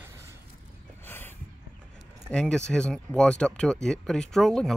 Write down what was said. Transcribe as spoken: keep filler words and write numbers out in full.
Angus hasn't wised up to it yet, but he's drooling a